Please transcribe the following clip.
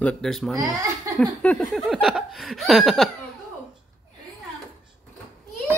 Look, there's mommy. Oh, go. Dali na.